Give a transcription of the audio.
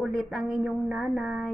Ulit ang inyong nanay.